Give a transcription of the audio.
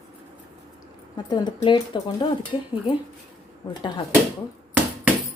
ಮತ್ತು ಒಂದು ಪ್ಲೇಟ್ ತೊಗೊಂಡು ಅದಕ್ಕೆ ಹೀಗೆ ಉಲ್ಟಾ ಹಾಕಬೇಕು.